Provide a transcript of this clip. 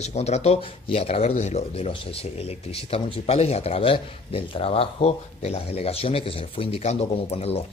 Se contrató y a través de los electricistas municipales y a través del trabajo de las delegaciones que se les fue indicando cómo poner los